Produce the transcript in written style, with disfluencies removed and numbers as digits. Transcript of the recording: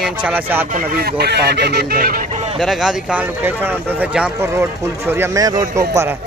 इंशाल्लाह से आपको नवीद गोट फार्म पे मिल जाएगी। डेरा गाजी खान लोकेशन से जामपुर रोड पुल छोरिया मेन रोड के ऊपर है।